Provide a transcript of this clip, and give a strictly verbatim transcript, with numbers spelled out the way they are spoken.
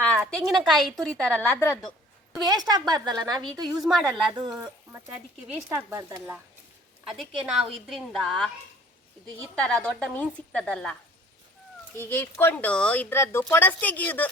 ತೆಂಗಿನಕಾಯಿ ತುರಿತಾರಲ್ಲ, ಅದರದ್ದು. ವೇಸ್ಟ್ ಆಗಬಾರ್ದಲ್ಲ, ನಾವೀಗ ಯೂಸ್ ಮಾಡಲ್ಲ ಅದು, ಮತ್ತೆ ಅದಕ್ಕೆ ವೇಸ್ಟ್ ಆಗಬಾರ್ದಲ್ಲ. ಅದಕ್ಕೆ ನಾವು ಇದರಿಂದ ಇದು ಈ ಥರ ದೊಡ್ಡ ಮೀನು ಸಿಗ್ತದಲ್ಲ, ಹೀಗೆ ಇಟ್ಕೊಂಡು ಇದ್ರದ್ದು ಪೊಡಸ್ ತೆಗೆಯುವುದು.